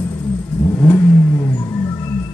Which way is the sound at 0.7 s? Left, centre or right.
Left.